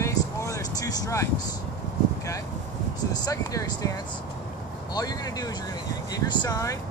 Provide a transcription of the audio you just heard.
Base or there's two strikes, okay? So the secondary stance, all you're gonna do is you're gonna give your sign.